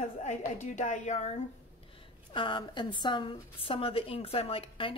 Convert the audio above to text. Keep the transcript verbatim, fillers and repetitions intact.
I, I do dye yarn, um, and some, some of the inks I'm like, I